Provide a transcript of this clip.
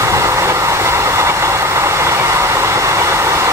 (no speech)